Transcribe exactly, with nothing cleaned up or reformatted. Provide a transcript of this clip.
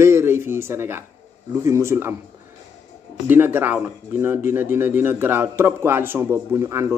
Rëy rëy fii Sénégal, lu fi musul am. Dina garaaw nag, dina dina dina dina garaaw trop, coalition boobu bu ñu àndoon.